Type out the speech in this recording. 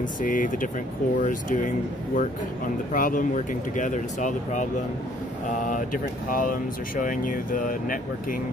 See the different cores doing work on the problem, working together to solve the problem. Different columns are showing you the networking.